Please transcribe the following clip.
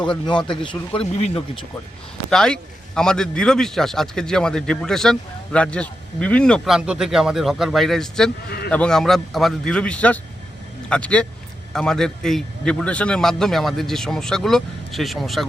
নেওয়া থেকে শুরু করে বিভিন্ন কিছু করে। তাই আমাদের দৃঢ় বিশ্বাস, আজকে যে আমাদের ডেপুটেশন, রাজ্যের বিভিন্ন প্রান্ত থেকে আমাদের হকার ভাইরা এসেছেন এবং আমাদের দৃঢ় বিশ্বাস আজকে আমাদের এই ডেপুটেশনের মাধ্যমে আমাদের যে সমস্যাগুলো, সেই সমস্যাগুলো।